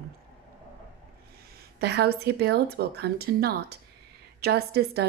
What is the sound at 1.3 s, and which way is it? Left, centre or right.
A woman's voice, right.